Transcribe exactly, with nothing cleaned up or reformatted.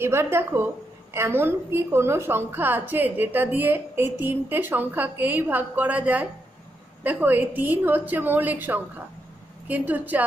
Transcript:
এবার দেখো, এমন কি কোনো সংখ্যা আছে যেটা দিয়ে এই তিনটে সংখ্যাকেই ভাগ করা যায়? দেখো, এই তিন হচ্ছে মৌলিক সংখ্যা, কিন্তু।